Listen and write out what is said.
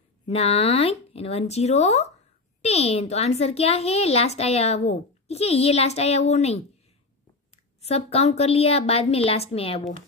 9 and 1 0 10। तो answer क्या है, लास्ट आया वो, ठीक है, ये लास्ट आया वो नहीं, सब काउंट कर लिया, बाद में लास्ट में आया वो।